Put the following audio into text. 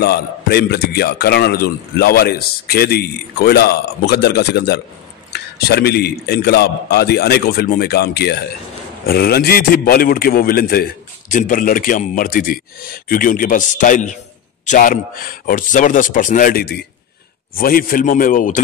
लाल, प्रेम प्रतिज्ञा, करण अर्जुन, लावारिस, खेदी, कोयला, मुकद्दर का सिकंदर, शर्मिली, इनकलाब आदि अनेकों फिल्मों में काम किया है। रंजीत ही बॉलीवुड के वो विलन थे जिन पर लड़कियां मरती थी, क्योंकि उनके पास स्टाइल, चार्म और जबरदस्त पर्सनैलिटी थी। वही फिल्मों में वो उतने।